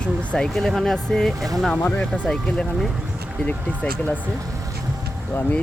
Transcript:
সুন্দর সাইকেল এখানে আছে। এখানে আমারও একটা সাইকেল এখানে ইলেকট্রিক সাইকেল আছে। তো আমি।